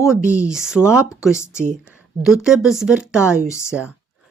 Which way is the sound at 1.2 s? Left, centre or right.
Centre.